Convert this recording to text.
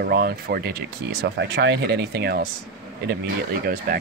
Wrong 4-digit key. So if I try and hit anything else, it immediately goes back.